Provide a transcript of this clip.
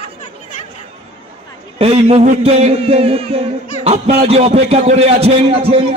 এই মুহূর্তে আপনারা যে অপেক্ষা করে আছেন।